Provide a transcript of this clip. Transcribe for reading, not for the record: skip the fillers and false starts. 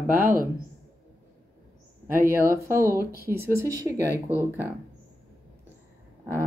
Cabala, aí ela falou que se você chegar e colocar a